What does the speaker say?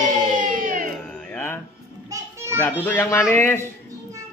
Ya. Udah duduk yang manis.